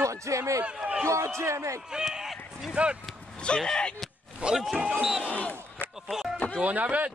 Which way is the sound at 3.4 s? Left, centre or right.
Centre.